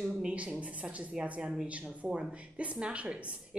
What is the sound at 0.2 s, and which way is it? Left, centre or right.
A woman's voice, right.